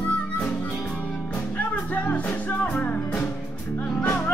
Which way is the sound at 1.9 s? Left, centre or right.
Left.